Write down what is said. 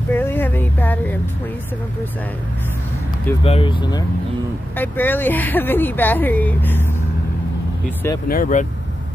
Barely have any battery. I'm 27%. Do you have batteries in there? I barely have any battery. You stay at Panera Bread.